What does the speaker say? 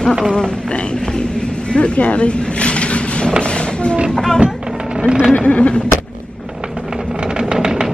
Uh-oh, thank you. Look, Callie.